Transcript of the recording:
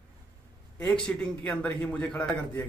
एक सीटिंग के अंदर ही मुझे खड़ा कर दिया।